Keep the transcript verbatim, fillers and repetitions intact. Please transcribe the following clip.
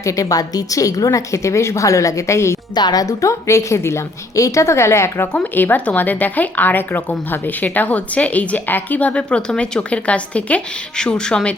কেটে বাদ দিচ্ছি। এগুলো না খেতে বেশ ভালো লাগে, তাই এই দাঁড়া দুটো রেখে দিলাম। এইটা তো গেল একরকম। এবার তোমাদের দেখাই আর এক রকমভাবে। সেটা হচ্ছে এই যে একইভাবে প্রথমে চোখের কাছ থেকে সুর সমেত।